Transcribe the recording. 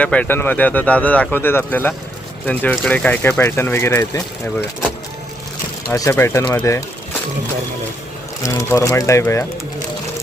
पॅटर्नमध्ये आता दादा दाखवतेत आपल्याला त्यांच्याकडे काय काय पॅटर्न वगैरे आहे ते. हे बघा, अशा पॅटर्नमध्ये आहे. फॉर्मल टाईप आहे हा.